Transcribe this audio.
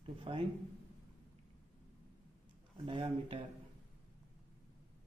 To find diameter.